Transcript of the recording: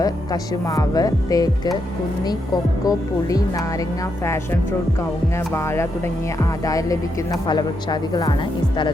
കശുമാവ്, തേക്ക്, കുന്നി, കൊക്കോ, പുളി, നാരങ്ങ, ഫാഷൻ ഫ്രൂട്ട്, കവുങ്ങ്, വാഴ തുടങ്ങിയ ആദായം ലഭിക്കുന്ന ഫലവൃക്ഷാദികളാണ് ഈ സ്ഥലത്ത്.